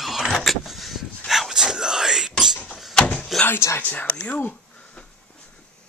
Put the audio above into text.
Dark. Now it's light. Light, I tell you.